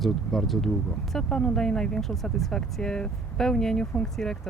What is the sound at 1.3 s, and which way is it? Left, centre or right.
Speech, centre.